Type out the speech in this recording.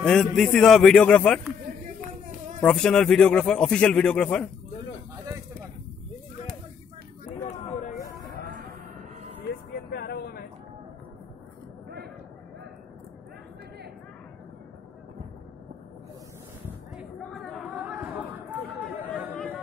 This is our videographer, professional videographer, official videographer. ESPN पे आ रहा होगा match.